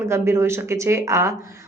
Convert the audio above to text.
ગંભીર હોઈ શકે છે. આ.